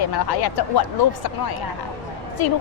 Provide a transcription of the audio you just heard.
มาแล้วค่ะอยากจะอวดรูปสักหน่อยนะคะจริงทุก